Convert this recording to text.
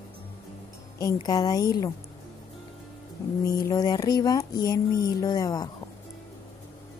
En cada hilo, en mi hilo de arriba y en mi hilo de abajo.